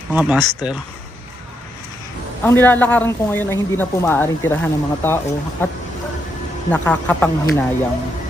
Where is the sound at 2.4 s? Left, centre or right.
Centre.